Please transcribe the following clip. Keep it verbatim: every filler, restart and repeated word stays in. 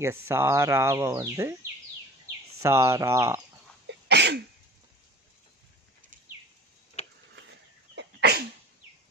இங்கே சாராவை வந்து சாரா.